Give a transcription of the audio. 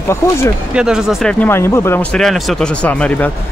Похожи. Я даже заострять внимание не буду, потому что реально все то же самое, ребят.